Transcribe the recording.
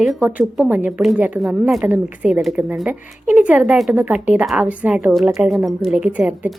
കുറച്ച് ഉപ്പും മഞ്ഞൾപ്പൊടിയും ചേർത്ത് നന്നായിട്ടൊന്ന് മിക്സ് ചെയ്തെടുക്കുന്നുണ്ട്. ഇനി ചെറുതായിട്ടൊന്ന് കട്ട് ചെയ്ത ആവശ്യമായിട്ട് ഉരുളക്കിഴങ്ങ് നമുക്കിതിലേക്ക് ചേർത്തിട്ട്.